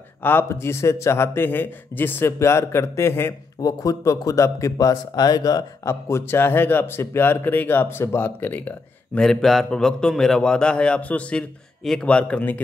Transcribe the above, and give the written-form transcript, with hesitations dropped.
आप जिसे चाहते हैं, जिससे प्यार करते हैं, वो खुद ब खुद आपके पास आएगा, आपको चाहेगा, आपसे प्यार करेगा, आपसे बात करेगा। मेरे प्यार पर भक्तों, मेरा वादा है आपसे सिर्फ एक बार करने के।